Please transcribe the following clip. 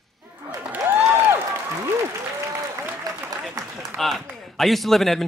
I used to live in Edmonton.